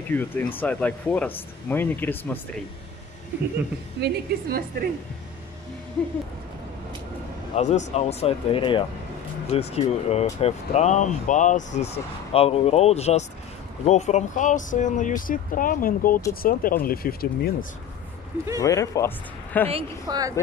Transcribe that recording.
Cute inside, like forest, many Christmas tree. Mini Christmas tree. This outside area. This here have tram, bus, this our road, just go from house and you see tram and go to center only 15 minutes. Very fast. Thank you, Father.